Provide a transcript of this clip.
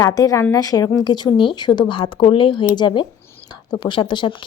রাতের রান্না সেরকম কিছু নেই, শুধু ভাত করলেই হয়ে যাবে। তো প্রসাদ তোসাদ।